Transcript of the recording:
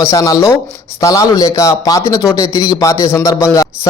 శ్మశానాల్లో స్థలాలు లేక పాతిన చోటే తిరిగి పాతే సందర్భంగా.